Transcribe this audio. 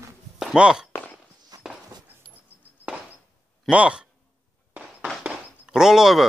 Mag. Mag. Roll over.